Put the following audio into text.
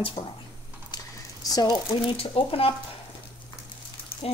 On. So we need to open up.